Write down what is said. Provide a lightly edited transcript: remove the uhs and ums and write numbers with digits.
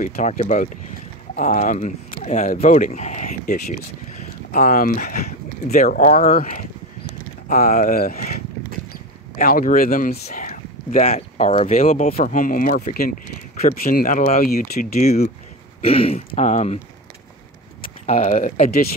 We talked about voting issues. There are algorithms that are available for homomorphic encryption that allow you to do addition.